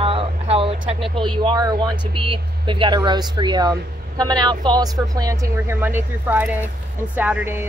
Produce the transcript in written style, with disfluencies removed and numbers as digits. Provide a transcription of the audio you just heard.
How technical you are or want to be, we've got a rose for you. Coming out, fall is for planting. We're here Monday through Friday and Saturday.